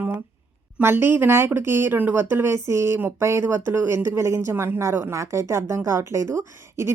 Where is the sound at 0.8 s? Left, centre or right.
Right.